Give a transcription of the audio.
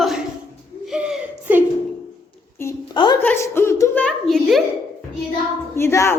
8. Aa, kaç unuttum ben. 7. 7 6. 7.